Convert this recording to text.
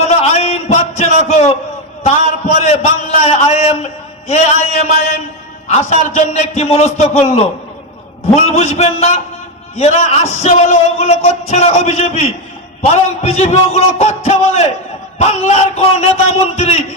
কোনো আইন পাচ্ছে না গো। তারপরে বাংলায় AIMIM আসার জন্য একটি মনস্থ করলো। ভুল বুঝবেন না, এরা আসছে বলে ওগুলো করছে না গো বিজেপি, বরং বিজেপি ওগুলো করছে বলে বাংলার কোন নেতা মন্ত্রী।